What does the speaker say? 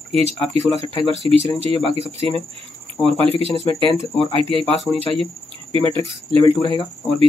As आपकी 16 से 28 वर्ष के बीच रहनी चाहिए, बाकी सब सेम है। और क्वालिफिकेशन इसमें 10th और ITI पास होनी चाहिए। पे मैट्रिक्स लेवल 2 रहेगा और।